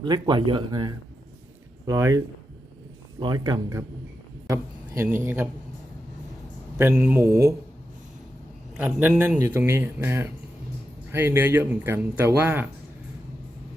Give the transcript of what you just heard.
เล็กกว่าเยอะนะ100กรัมครับ ครับเห็นอย่างนี้ครับ เป็นหมู อัดแน่น ๆ อยู่ตรงนี้นะฮะ ให้เนื้อเยอะเหมือนกัน แต่ว่า